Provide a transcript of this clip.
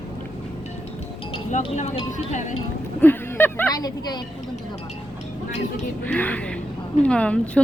ব্লগগুলো আমাকে বেশি খায়। 9 থেকে 8 পর্যন্ত যাবা। 9 থেকে 8 পর্যন্ত।